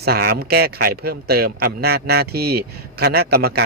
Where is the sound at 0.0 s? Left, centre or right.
Right.